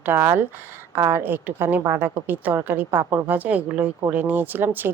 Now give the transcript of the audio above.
ডাল আর একটুখানি বাঁধাকপির তরকারি, পাঁপড় ভাজা, এগুলোই করে নিয়েছিলাম।